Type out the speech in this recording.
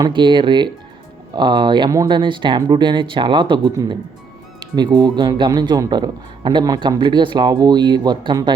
మనకి అమౌంట్ అనేది stamp duty అనేది చాలా తగ్గుతుంది. మీకు గమనించి ఉంటారు. అంటే మనకు కంప్లీట్గా స్లాబు ఈ వర్క్ అంతా.